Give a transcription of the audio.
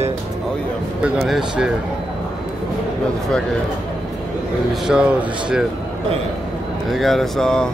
Oh yeah. Putting on his shit. Motherfucker. These shows and shit. They got us all.